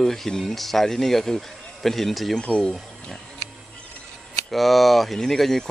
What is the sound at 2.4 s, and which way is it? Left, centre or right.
Speech, centre.